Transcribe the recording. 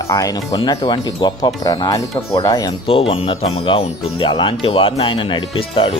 ఆయనకున్నటువంటి గొప్ప ప్రణాళిక కూడా ఎంతో ఉన్నతముగా ఉంటుంది. అలాంటి వారిని ఆయన నడిపిస్తాడు.